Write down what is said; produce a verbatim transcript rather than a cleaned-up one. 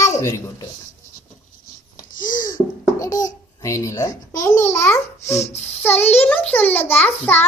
Very good. மேனில. மேனில சொல்லினும் சொல்லுக.